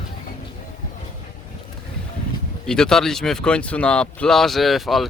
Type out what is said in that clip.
I dotarliśmy w końcu na plażę w Al